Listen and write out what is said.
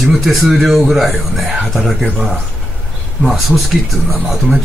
事務手数料ぐらいをね、働けば、まあ組織っていうのはまとめて。